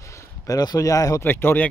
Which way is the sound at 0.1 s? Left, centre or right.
Left.